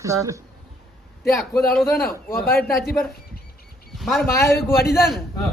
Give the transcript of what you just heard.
તે આખો દાડો છે ને ઓબાઈટ નાચી, પર માર માયા એવી ગોડી છે ને.